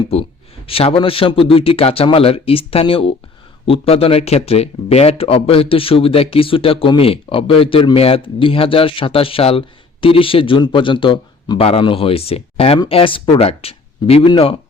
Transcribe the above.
Shampoo. সাবান ও shampoo দুইটি কাঁচামালের স্থানীয় উৎপাদনের ক্ষেত্রে ভ্যাট অব্যাহত সুবিধা কিছুটা কমিয়ে অব্যাহতির মেয়াদ 2027 সাল 30শে জুন পর্যন্ত বাড়ানো হয়েছে। MS product বিভিন্ন।